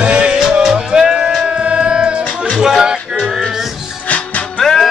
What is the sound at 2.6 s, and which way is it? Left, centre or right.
Music, centre.